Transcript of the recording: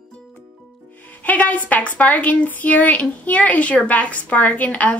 Hey guys, Bex Bargains here, and here is your Bex Bargain of